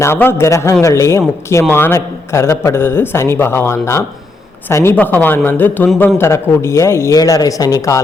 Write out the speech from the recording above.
நவ கிரகங்கள்லேயே முக்கியமான கருதப்படுறது சனி பகவான் தான். சனி பகவான் துன்பம் தரக்கூடிய ஏழரை சனி.